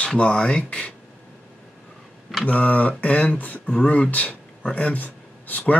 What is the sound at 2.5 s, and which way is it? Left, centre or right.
Speech, left.